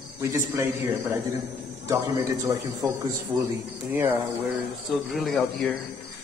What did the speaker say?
We just played here, but I didn't document it so I can focus fully. And yeah, we're still grilling out here.